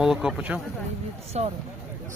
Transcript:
Молоко почем? 40.